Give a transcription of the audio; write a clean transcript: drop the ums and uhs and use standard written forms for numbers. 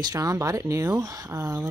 Strom bought it new a little.